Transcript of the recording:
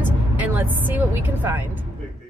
And let's see what we can find.